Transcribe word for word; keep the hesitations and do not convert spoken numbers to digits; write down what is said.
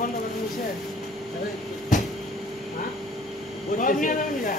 হ্যাঁ, সব নিয়ে যাবেন।